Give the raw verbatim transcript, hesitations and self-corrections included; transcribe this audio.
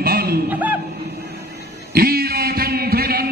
Balu. Ia tongkonan.